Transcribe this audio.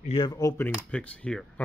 You have opening picks here.